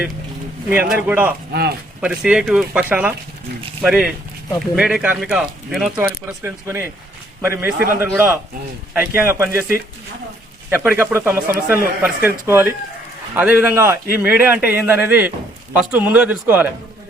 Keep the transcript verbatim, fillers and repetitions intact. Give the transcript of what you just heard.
మీ అందరికి కూడా మరి సిఐటి పక్షాన మరి మేడే కార్మిక దినోత్సవాన్ని పురస్కరించుకుని మరి మేస్త్రీలందరూ కూడా ఐక్యంగా పనిచేసి ఎప్పటికప్పుడు తమ సమస్యలను పరిష్కరించుకోవాలి. అదేవిధంగా ఈ మేడే అంటే ఏందనేది ఫస్ట్ ముందుగా తెలుసుకోవాలి.